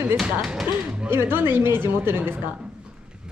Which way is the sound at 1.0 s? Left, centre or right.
Right.